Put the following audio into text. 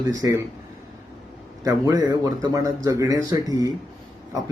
दिसेल. त्यामुळे वर्तमानात जगण्यासाठी.